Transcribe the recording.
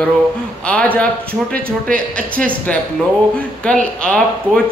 करो। आज आप छोटे छोटे अच्छे स्टेप लो, कल आपको।